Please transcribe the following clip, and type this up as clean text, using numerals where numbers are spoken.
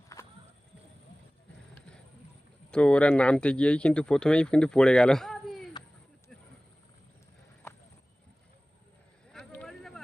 তো ওরা নামতে গিয়েই কিন্তু প্রথমেই কিন্তু পড়ে গেল।